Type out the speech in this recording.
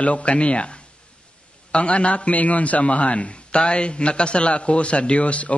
Alok kaniya. Ang anak miingon sa amahan, "Tay, nakasala ko sa Dios.